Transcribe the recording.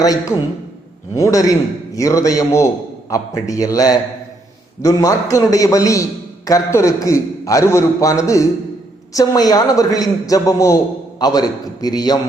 நிறைக்கும், மூடரின் இருதயமோ அப்படியல்ல. துன்மார்க்கனுடைய பலி கர்த்தருக்கு அருவருப்பானது, செம்மையானவர்களின் ஜெபமோ அவருக்கு பிரியம்.